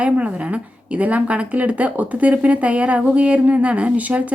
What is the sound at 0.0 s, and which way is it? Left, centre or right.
A woman's voice, right.